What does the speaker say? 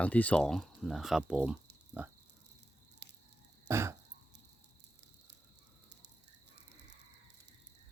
ลังที่สองนะครับผมนะ